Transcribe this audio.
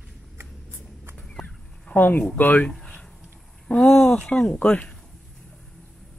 匡湖居。哦，匡湖居。